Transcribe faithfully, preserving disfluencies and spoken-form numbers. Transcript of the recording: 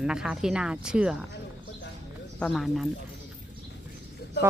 นะคะ ที่น่าเชื่อ ประมาณนั้น